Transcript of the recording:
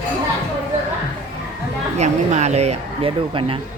ยังไม่มาเลยอ่ะ เดี๋ยวดูก่อนนะ